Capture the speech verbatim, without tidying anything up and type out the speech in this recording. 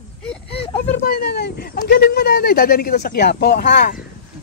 Apir tayo, nanay. Ang galing mo, nanay. Dadalhin kita sa Quiapo, ha?